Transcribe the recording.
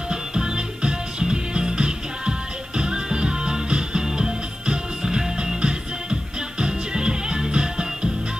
Fine, fresh, fierce, we got it on lock. West Coast represent. Now put your hands up.